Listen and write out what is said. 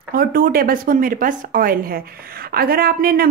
और 2 टेबलस्पून मेरे पास ऑयल है। अगर आपने